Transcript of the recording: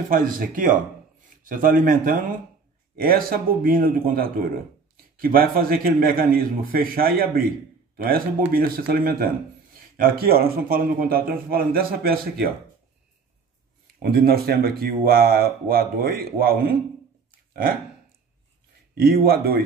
Faz isso aqui, ó. Você está alimentando essa bobina do contator, ó, que vai fazer aquele mecanismo fechar e abrir. Então essa bobina você está alimentando. Aqui, ó, nós estamos falando do contator, nós estamos falando dessa peça aqui, ó. Onde nós temos aqui o A2, o A1, né? E o A2.